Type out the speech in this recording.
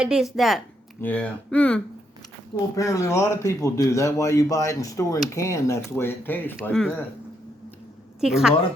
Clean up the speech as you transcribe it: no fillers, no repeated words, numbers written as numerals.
This that. Yeah. Well, apparently a lot of people do that. Why you buy it in store and can, that's the way it tastes like that. ที่ But a lot of